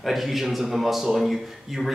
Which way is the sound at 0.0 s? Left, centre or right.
Centre.